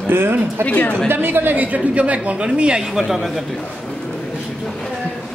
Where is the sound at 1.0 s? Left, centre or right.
Right.